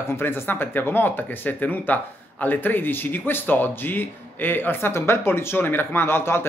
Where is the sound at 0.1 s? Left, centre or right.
Left.